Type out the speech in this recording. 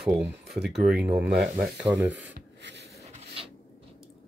Form for the green on that, that kind of.